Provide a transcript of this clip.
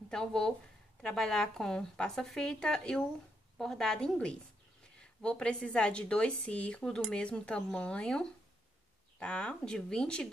Então, vou trabalhar com passa-fita e o bordado inglês. Vou precisar de dois círculos do mesmo tamanho, tá? De 22.